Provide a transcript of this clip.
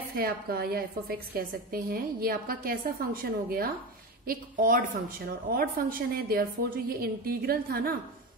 है आपका, या F of x कह सकते हैं, ये आपका कैसा फंक्शन हो गया, एक ऑड फंक्शन, और ऑड फंक्शन है, देयरफॉर जो ये इंटीग्रल था ना,